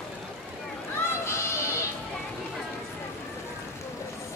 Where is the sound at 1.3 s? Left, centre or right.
Left.